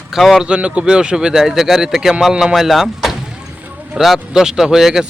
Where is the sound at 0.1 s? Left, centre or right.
Centre.